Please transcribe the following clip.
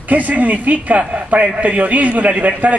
¿Qué significa para el periodismo y la libertad de